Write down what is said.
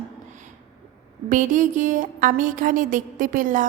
বেরিয়ে গিয়ে আমি এখানে দেখতে পেলাম।